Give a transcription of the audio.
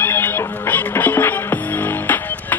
(no speech)